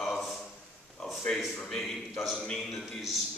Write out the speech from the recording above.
of faith for me. Doesn't mean that these